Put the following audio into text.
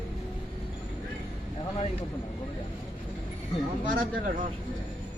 এখন আর এই করতো না, বড়। এখন বাড়ার জায়গা সমস্যা।